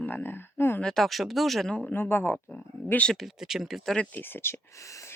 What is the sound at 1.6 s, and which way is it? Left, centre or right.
Speech, centre.